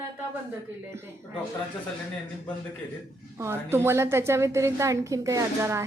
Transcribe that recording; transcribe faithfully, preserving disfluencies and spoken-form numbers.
आता बंद केले ते. डॉक्टरांच्या सल्ल्याने यांनी बंद केलेत. अ, तुम्हाला त्याच्या व्यतिरिक्त आणखीन काही आजार आहे?